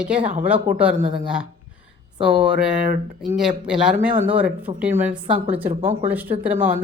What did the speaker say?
அவ்வளோ கூட்டம் இருந்ததுங்க. ஸோ ஒரு இங்கே எல்லாருமே வந்து ஒரு 15 மினிட்ஸ் தான் குளிச்சிருப்போம். குளிச்சுட்டு திரும்ப வந்து.